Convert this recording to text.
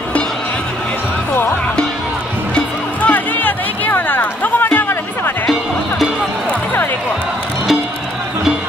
そう。そう、ジュリアと行けようなら、どこまで上がる？店まで？店まで行こう。